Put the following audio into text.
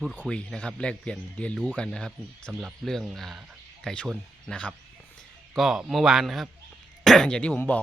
พูดคุยนะครับแลกเปลี่ยนเรียนรู้กันนะครับสำหรับเรื่องไก่ชนนะครับ ก็เมื่อวานนะครับ อย่างที่ผมบอก